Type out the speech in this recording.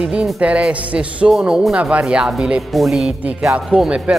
Di interesse sono una variabile politica, come per